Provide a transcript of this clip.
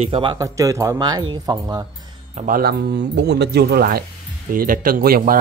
Thì các bác có chơi thoải mái những cái phòng 35 40 mét vuông trở lại. Thì đặc trưng của dòng.